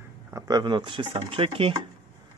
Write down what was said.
Na pewno trzy samczyki.